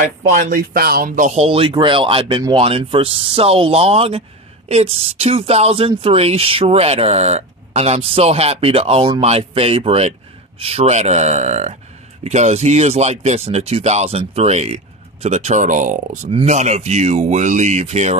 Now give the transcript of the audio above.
I finally found the Holy Grail I've been wanting for so long. It's 2003 Shredder. And I'm so happy to own my favorite Shredder, because he is like this in the 2003 to the Turtles. None of you will leave here.